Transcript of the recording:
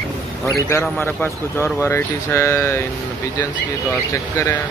और इधर हमारे पास कुछ और वैरायटीज़ है इन पिजन्स की, तो आप चेक करें।